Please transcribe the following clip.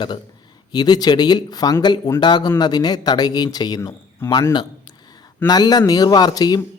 ഇത് ചെടിയിൽ ഫംഗൽ ഉണ്ടാകുന്നതിനെ തടയുകയും ചെയ്യുന്നു. മണ്ണ് നല്ല നീർവാർച്ചയും.